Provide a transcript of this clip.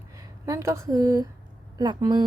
นั่นก็คือ หลักหมื่